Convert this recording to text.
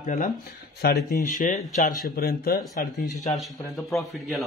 आपल्याला 350-400पर्यंत, 350-400पर्यंत प्रॉफिट गेला.